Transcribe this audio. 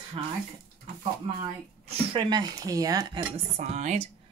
Tag. I've got my trimmer here at the side.